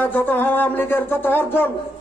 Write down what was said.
যত আওয়ামী লীগের যত অর্জন।